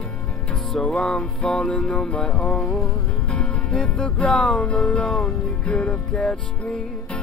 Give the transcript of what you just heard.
So I'm falling on my own. Hit the ground alone, you could have catched me.